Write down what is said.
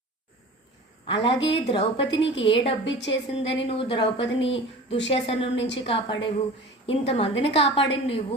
అలాగే ద్రౌపది నీకు ఏ డబ్బు ఇచ్చేసిందని నువ్వు ద్రౌపదిని దుశ్శాసనుడి నుంచి కాపాడేవు? ఇంతమందిని కాపాడి నువ్వు.